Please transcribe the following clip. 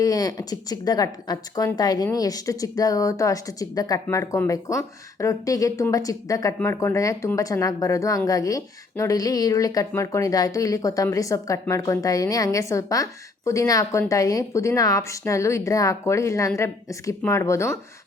ಚಿಕ್ಕ ಚಿಕ್ಕದಾಗಿ ಹಚ್ಕೊತಾ ಇದ್ದೀನಿ. ಎಷ್ಟು ಚಿಕ್ಕದಾಗುತ್ತೋ ಅಷ್ಟು ಚಿಕ್ಕದಾಗಿ ಕಟ್ ಮಾಡ್ಕೊಬೇಕು. ರೊಟ್ಟಿಗೆ ತುಂಬ ಚಿಕ್ಕದಾಗಿ ಕಟ್ ಮಾಡ್ಕೊಂಡ್ರೆ ತುಂಬ ಚೆನ್ನಾಗಿ ಬರೋದು. ಹಂಗಾಗಿ ನೋಡಿ, ಇಲ್ಲಿ ಈರುಳ್ಳಿ ಕಟ್ ಮಾಡ್ಕೊಂಡಿದ್ದಾಯಿತು. ಇಲ್ಲಿ ಕೊತ್ತಂಬರಿ ಸೊಪ್ಪು ಕಟ್ ಮಾಡ್ಕೊತಾ ಇದ್ದೀನಿ. ಹಂಗೆ ಸ್ವಲ್ಪ ಪುದೀನ ಹಾಕ್ಕೊತಾ ಇದ್ದೀನಿ. ಪುದೀನ ಆಪ್ಷನಲ್ಲು, ಇದ್ದರೆ ಹಾಕ್ಕೊಳ್ಳಿ, ಇಲ್ಲಾಂದರೆ ಸ್ಕಿಪ್ ಮಾಡ್ಬೋದು.